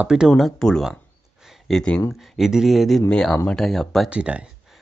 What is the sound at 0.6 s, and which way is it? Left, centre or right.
Speech, centre.